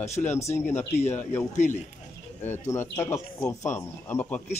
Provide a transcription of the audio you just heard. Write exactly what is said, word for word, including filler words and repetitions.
Shule ya msingi na pia ya upili. E, tunataka kuconfirm ama kuhakikisha.